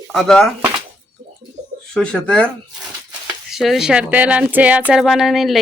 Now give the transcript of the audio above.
আদা, সরিষা তেল। সরিষার তেল আনছে আচার বানানোর।